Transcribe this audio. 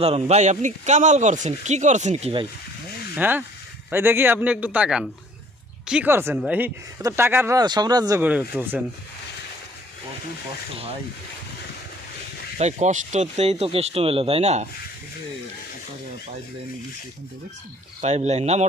দারুণ ভাই, আপনি কামাল করছেন, কি করছেন কি ভাই? হ্যাঁ ভাই, দেখি আপনি একটু তাকান, কি করছেন ভাই? এত টাকার সাম্রাজ্য গড়ে তুলছেন। প্রচুর কষ্ট ভাই। ভাই কষ্টতেই তো কেষ্ট মেলে, তাই না? এই যে আপনার পাইপ লাইন এখান থেকে দেখছেন? পাইপ লাইন না।